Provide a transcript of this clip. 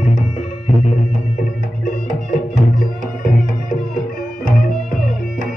(no speech)